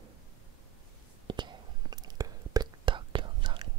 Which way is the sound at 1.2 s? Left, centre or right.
Right.